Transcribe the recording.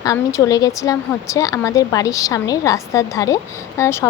আমি চলে গেছিলাম হচ্ছে আমাদের বাড়ির সামনে রাস্তার ধারে।